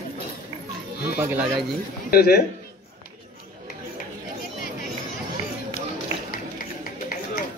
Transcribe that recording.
હું પગે લાગાજી. છે.